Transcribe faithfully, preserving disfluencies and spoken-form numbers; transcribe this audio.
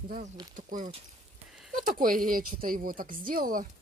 Да, вот такой вот. Ну, такой я что-то его так сделала.